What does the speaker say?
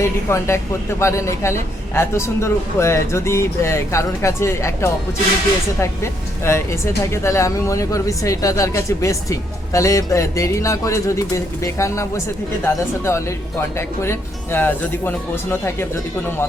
Already contact করতে পারেন। এখানে এত সুন্দর যদি কারোর কাছে একটা অপরচুনিটি এসে থাকে, তাহলে আমি মনে করবি সেটা তার কাছে বেস্ট থিং। তাহলে দেরি না করে, যদি বেকার না বসে থেকে দাদার সাথে অলরেডি কন্ট্যাক্ট করে যদি কোনো প্রশ্ন থাকে, যদি কোনো মত।